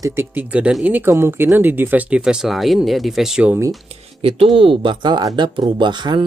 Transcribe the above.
Dan ini kemungkinan di device-device lain ya, device Xiaomi itu bakal ada perubahan.